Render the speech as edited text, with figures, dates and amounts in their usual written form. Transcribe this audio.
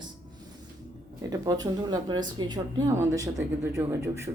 এটা পছন্দ হলে আপনারা স্ক্রিনশট নিয়ে আমাদের সাথে কিন্তু যোগাযোগ শুরু।